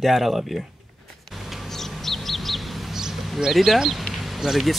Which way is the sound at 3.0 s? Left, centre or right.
Centre.